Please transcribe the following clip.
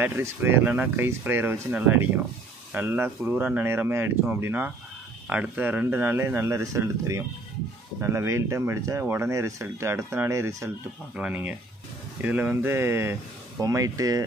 Battery sprayer இல்லைன்னா கை ஸ்ப்ரேயரை வச்சு நல்லா அடிக்கணும். நல்லா குளிராக நனையிற மாதிரி அடித்தோம் அப்படின்னா அடுத்த 2 நாளே நல்ல ரிசல்ட் தெரியும். நல்லா வெயில் டைம் அடித்தா உடனே ரிசல்ட்டு, அடுத்த நாளே ரிசல்ட்டு பார்க்கலாம் நீங்கள். இதில் வந்து பொமைட்டு,